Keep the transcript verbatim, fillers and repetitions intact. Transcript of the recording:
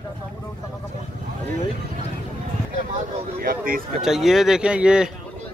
अच्छा ये देखें, ये।